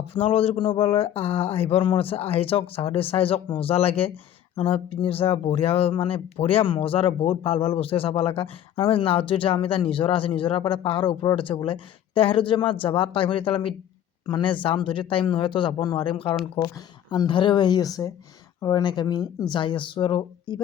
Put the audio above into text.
আপোনালোকৰ যদি কোনোবালৈ আহিবৰ মন আছে, আহি যাওক, জাগাটো চাই যাওক, মজা লাগে। মানে পিকনিক জেগা বঢ়িয়া, মানে বঢ়িয়া মজা আৰু বহুত ভাল ভাল বস্তুৱে চাব লগা। আৰু আমি নাৱত যদি আমি এটা নিজৰা আছে, নিজৰাৰ পৰা পাহাৰৰ ওপৰত আছে বোলে। এতিয়া সেইটো যদি আমাৰ যাবা টাইম হয়, তেতিয়াহ'লে আমি মানে যাম। যদি টাইম নহয় তো যাব নোৱাৰিম, কাৰণ আন্ধাৰে হৈ আহি আছে। আৰু এনেকৈ আমি যাই আছোঁ আৰু।